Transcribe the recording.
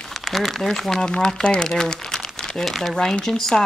There's one of them right there. They range in size.